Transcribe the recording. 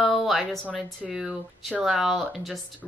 I just wanted to chill out and just